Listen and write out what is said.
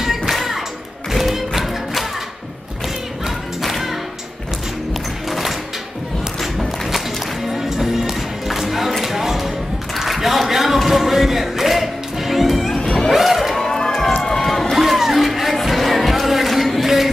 Howdy, y'all. Y'all Gamma Corporation get lit? We achieve excellence. How's our GPA?